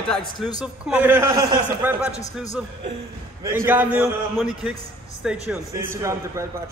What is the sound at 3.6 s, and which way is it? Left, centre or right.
A man's voice, centre.